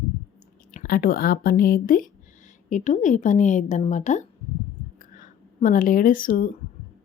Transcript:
అటు ఆ పని అయిద్ది, ఇటు ఈ పని అయిద్ది అనమాట. మన లేడీసు.